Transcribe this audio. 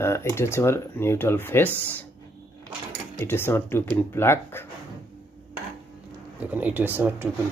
এটা হচ্ছে আমার নিউট্রাল ফেস, এটা হচ্ছে আমার 2 পিন প্লাগ। দেখুন, এটা হচ্ছে আমার 2 পিন।